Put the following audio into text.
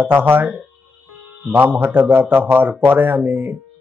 ব্যথা হয়। বাম হাতে ব্যথা হওয়ার পরে আমি